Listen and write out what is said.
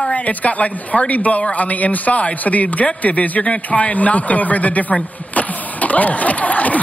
It's got like a party blower on the inside. So the objective is you're going to try and knock over the different... Oh.